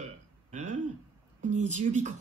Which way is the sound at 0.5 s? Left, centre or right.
Right.